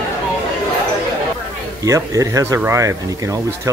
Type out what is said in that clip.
Yep, it has arrived, and you can always tell